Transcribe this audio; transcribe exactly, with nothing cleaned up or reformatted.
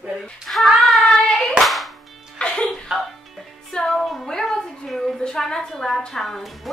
Ready? Hi! So we're about to do the Try Not to Laugh challenge.